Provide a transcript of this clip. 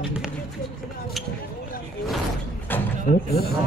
Oops.